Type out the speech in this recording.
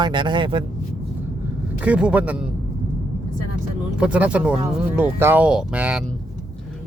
ไหนนะให้เพิ่น คือผู้เพิ่นนั่น สนับสนุน เพิ่นสนับสนุนลูกเต้าแมน